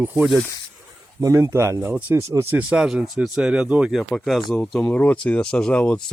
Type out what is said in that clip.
Уходять моментально. Оці саджанці, цей рядок я показував у тому році, я сажав.